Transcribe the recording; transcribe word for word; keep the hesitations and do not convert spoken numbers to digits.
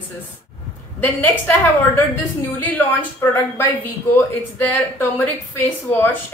Then next I have ordered this newly launched product by Vicco. It's their turmeric face wash.